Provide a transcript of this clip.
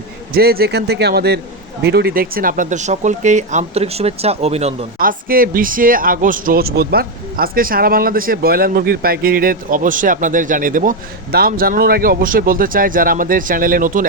যে যেখান থেকে আমাদের ভিডিওটি দেখছেন আপনাদের সকলকেই আন্তরিক শুভেচ্ছা অভিনন্দন। আজকে 20শে আগস্ট রোজ বুধবার। আজকে সারা বাংলাদেশে ব্রয়লার মুরগির পাইকারি রেট অবশ্যই আপনাদের জানিয়ে দেবো। দাম জানানোর আগে অবশ্যই বলতে চাই, যারা আমাদের চ্যানেলে নতুন।